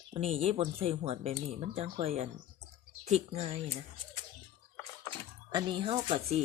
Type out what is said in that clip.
วันนี้ยายบนใส่หวดแบบนี้มันจังค่อยอัน ทิกง่ายนะ อันนี้เฮาก็สิ